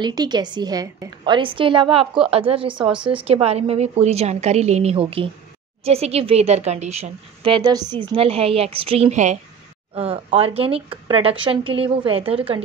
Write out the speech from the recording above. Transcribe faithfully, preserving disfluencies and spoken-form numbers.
Quality कैसी है। और इसके अलावा आपको अदर रिसोर्सेज के बारे में भी पूरी जानकारी लेनी होगी, जैसे कि weather condition, weather seasonal है या एक्सट्रीम है, ऑर्गेनिक प्रोडक्शन के लिए वो वेदर।